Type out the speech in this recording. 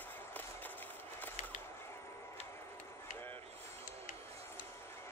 There is no.